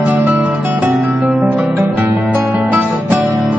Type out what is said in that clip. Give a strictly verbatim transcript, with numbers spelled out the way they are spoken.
(no speech)